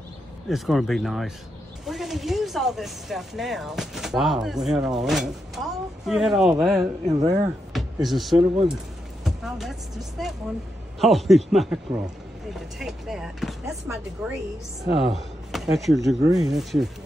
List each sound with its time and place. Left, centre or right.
0.5 s speech: centre
7.7 s speech: centre
14.9 s speech: right
15.1 s speech: centre